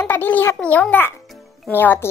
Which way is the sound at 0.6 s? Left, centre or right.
Left.